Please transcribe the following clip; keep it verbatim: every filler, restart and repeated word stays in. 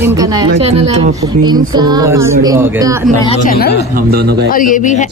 इनका नया चैनल है, इनका और इनका नया चैनल, हम दोनों का, और ये भी है।